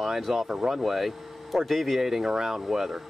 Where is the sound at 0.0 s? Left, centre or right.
Centre.